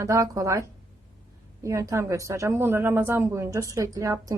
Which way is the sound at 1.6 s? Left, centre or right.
Centre.